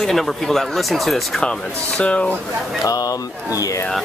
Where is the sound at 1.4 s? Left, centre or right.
Centre.